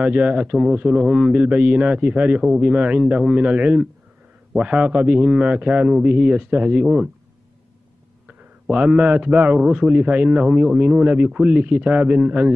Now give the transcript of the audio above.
جاءتهم رسلهم بالبينات فرحوا بما عندهم من العلم وحاق بهم ما كانوا به يستهزئون. وأما أتباع الرسل فإنهم يؤمنون بكل كتاب.